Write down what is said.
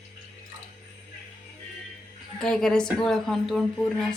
काय करायचं, गोळ्या खाऊन तोंड पूर्ण.